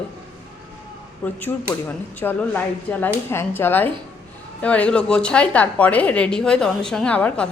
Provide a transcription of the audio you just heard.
প্রচুর পরিমাণে। চলো লাইট জ্বালাই, ফ্যান চালাই, এবার এগুলো গোছাই, তারপরে রেডি হয়ে তোমাদের সঙ্গে আবার কথা।